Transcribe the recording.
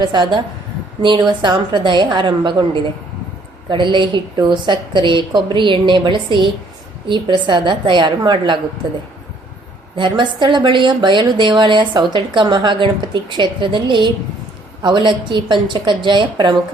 ಪ್ರಸಾದ ನೀಡುವ ಸಂಪ್ರದಾಯ ಆರಂಭಗೊಂಡಿದೆ. ಕಡಲೆ ಹಿಟ್ಟು, ಸಕ್ಕರೆ, ಕೊಬ್ಬರಿ ಎಣ್ಣೆ ಬಳಸಿ ಈ ಪ್ರಸಾದ ತಯಾರು ಮಾಡಲಾಗುತ್ತದೆ. ಧರ್ಮಸ್ಥಳ ಬಳಿಯ ಬಯಲು ದೇವಾಲಯ ಸೌತಡ್ಕ ಮಹಾಗಣಪತಿ ಕ್ಷೇತ್ರದಲ್ಲಿ ಅವಲಕ್ಕಿ ಪಂಚಕಜ್ಜಾಯ ಪ್ರಮುಖ.